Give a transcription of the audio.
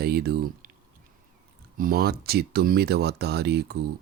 5 మార్చి 9వ తారీఖు.